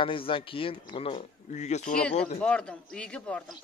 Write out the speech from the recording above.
Kelganingizdan keyin buni uyiga so'rab bordingiz? Bordim, uyiga bordim.